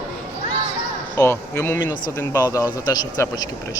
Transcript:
О, йому мінус 1 бал дали за те, що в цепочки прийшов.